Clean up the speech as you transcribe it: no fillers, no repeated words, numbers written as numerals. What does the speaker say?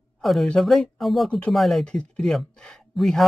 Hello everybody and welcome to my latest video. We have